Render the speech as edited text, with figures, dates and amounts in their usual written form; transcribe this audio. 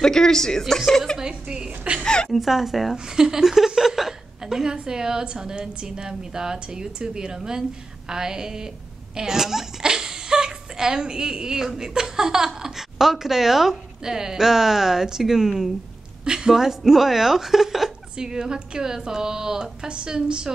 Look at her shoes. She shows my feet. 인사하세요. 안녕하세요. 저는 진아입니다. 제 유튜브 이름은 IMXMEE입니다. 어, 그래요? 네. 아, 지금 뭐해요? 지금 학교에서 패션쇼.